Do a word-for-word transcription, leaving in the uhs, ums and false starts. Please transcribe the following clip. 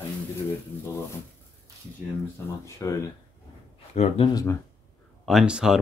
İndiriveririm dolabın. Yiyeceğimiz zaman şöyle. Gördünüz mü? Aynı.